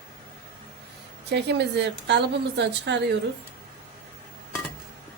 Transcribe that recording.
Kekimizi kalıbımızdan çıkarıyoruz.